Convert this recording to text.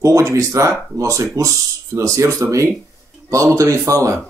Como administrar os nossos recursos financeiros também. Paulo também fala.